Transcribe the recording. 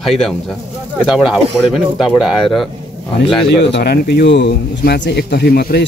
फाइदा हुन्छ। यताबाट हावा पऱ्यो भने उताबाट आएर यो धरानको यो उसमा चाहिँ एकतर्फी मात्रै।